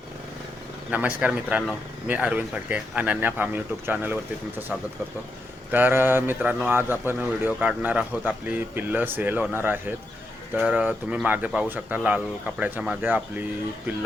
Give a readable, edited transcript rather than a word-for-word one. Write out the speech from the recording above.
नमस्कार मित्रांनो, मी Arvind Phadke, Ananya form YouTube चॅनलवरती तुमचं स्वागत करतो. तर मित्रांनो, आज आपण व्हिडिओ काढणार आहोत, आपली पिल्लं सेल होणार आहेत. तर तुम्ही मागे पाहू शकता, लाल कपड्याच्या मागे आपली पिल्लं.